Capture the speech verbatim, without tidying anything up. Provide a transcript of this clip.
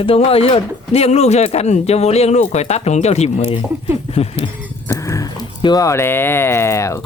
ต้องว่าเยอะเลี้ยงลูกช่วยกันจะบ่เลี้ยงลูกข่อยตัดของเจ้าถิ่มเลย คือว่าแล้ว